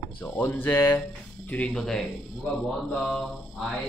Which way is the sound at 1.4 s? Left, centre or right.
Centre.